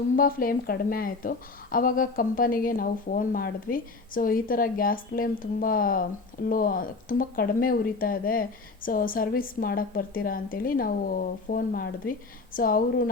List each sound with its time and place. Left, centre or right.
0.2 s speech: left